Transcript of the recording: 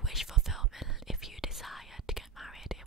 Wish fulfillment if you desire to get married.